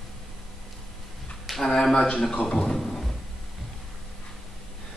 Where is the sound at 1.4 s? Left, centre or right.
Centre.